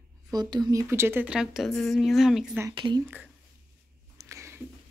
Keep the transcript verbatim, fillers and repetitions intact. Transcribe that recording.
Vou dormir, podia ter trago todas as minhas amigas da clínica.